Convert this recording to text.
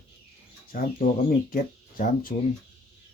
สามตัวก็มี 730